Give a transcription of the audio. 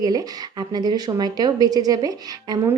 গেলে আপনাদেরও সময়টাও বেঁচে যাবে। এমন।